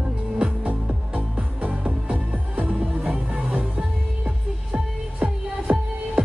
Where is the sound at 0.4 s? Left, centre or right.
Right.